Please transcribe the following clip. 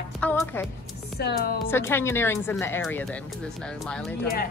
Oh, okay. So canyoneering's in the area then, because there's no mileage on it?